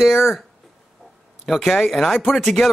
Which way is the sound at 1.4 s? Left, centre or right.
Centre.